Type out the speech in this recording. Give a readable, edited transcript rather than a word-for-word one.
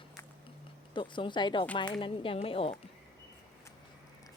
ตกสงสัยดอกไม้อันนั้นยังไม่ออก